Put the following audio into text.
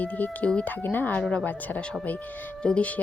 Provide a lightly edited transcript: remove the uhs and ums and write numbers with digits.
এইদিকে কেউই থাকে না, আর ওরা বাচ্চারা সবাই যদি।